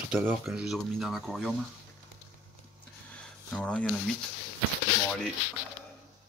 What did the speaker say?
Tout à l'heure quand je les ai remis dans l'aquarium. Et voilà, il y en a 8. Ils vont aller.